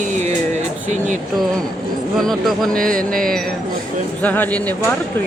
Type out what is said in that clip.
Ціні, то воно того не взагалі не вартує.